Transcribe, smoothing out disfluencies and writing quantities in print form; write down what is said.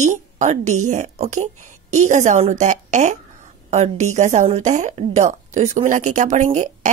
ई और डी है। ओके, ई का साउंड होता है ए और डी का साउंड होता है ड, तो इसको मिला के क्या पढ़ेंगे?